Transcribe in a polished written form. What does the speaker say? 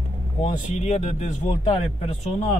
Consilier de dezvoltare personală.